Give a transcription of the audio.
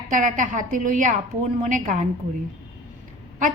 একতারাটা হাতে লইয়া আপন মনে গান করি। আর।